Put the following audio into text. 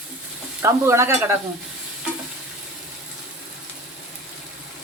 கம்பு கணக்காக கிடக்கும்.